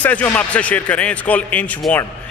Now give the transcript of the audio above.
जो हम आपसे शेयर करें, it's called inch worm.